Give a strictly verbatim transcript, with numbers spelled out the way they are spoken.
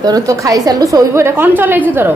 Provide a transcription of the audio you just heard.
ତୋର ତ ଖାଇସାରିଲୁ, ଶୋଇବୁ। ଏଇଟା କଣ ଚଲେଇଛୁ ତୋର?